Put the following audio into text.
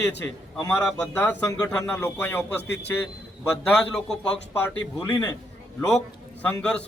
છે. અમારા બધા જ સંગઠનના લોકો અહીંયા ઉપસ્થિત છે. બધા જ લોકો પક્ષ પાર્ટી ભૂલીને લોક સંઘર્ષ.